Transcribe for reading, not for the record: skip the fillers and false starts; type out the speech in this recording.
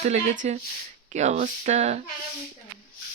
লেগেছে, কি অবস্থা।